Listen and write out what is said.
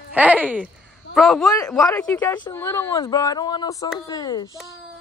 Hey, bro, what? Why do I keep catching little ones, bro? I don't want no sunfish.